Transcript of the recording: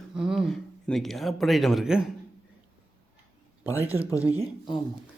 ம். இன்றைக்கி ஏகப்பட்ட ஐட்டம் இருக்குது. பல ஐட்டம் இருக்குது இன்றைக்கி. ஆமாம்.